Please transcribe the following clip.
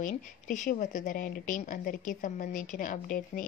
Rishi Vasudhara and team అందరికీ సంబంధించిన అప్డేట్స్ని.